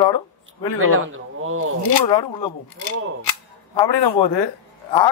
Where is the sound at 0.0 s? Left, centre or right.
Left.